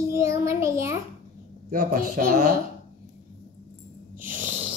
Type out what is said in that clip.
Yang mana ya? Itu apa? Sha.